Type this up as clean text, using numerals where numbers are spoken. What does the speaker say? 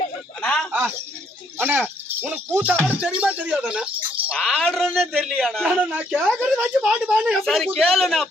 அண்ணா. அண்ணா, உனக்கு கூத்தாட தெரியுமா தெரியாதாண்ணா? பாடுறேன்னே தெரியலையாண்ணா. அண்ணா, நான் கேக்குறது வச்சு பாட்டு பாடு. சரி கேளு, நான்.